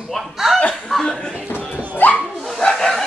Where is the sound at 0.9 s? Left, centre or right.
Centre.